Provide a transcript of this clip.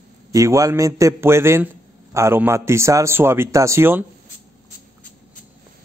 Igualmente pueden aromatizar su habitación.